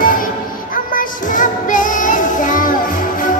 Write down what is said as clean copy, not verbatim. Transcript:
I mash my bed down.